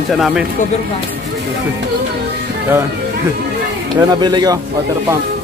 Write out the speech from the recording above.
Siya namin. Cover pa. Yan. Kaya nabili ko, water pump.